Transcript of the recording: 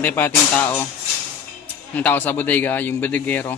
Hindi pa yung tao. Yung tao sa bodega, yung bodegero.